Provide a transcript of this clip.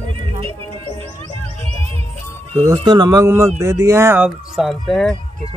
तो दोस्तों नमक उमक दे दिए हैं, अब सानते हैं।